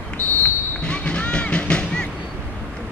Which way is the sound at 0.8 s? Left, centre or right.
Left.